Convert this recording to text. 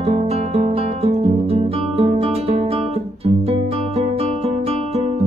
(no speech)